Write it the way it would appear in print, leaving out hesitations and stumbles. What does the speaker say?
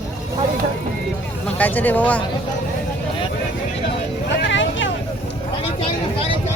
मग काय चालू आहे बाबा?